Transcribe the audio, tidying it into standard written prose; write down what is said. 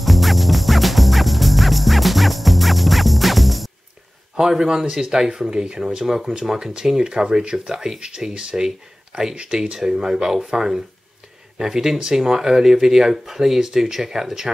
Hi everyone, this is Dave from Geekanoids and welcome to my continued coverage of the HTC HD2 mobile phone. Now if you didn't see my earlier video, please do check out the channel.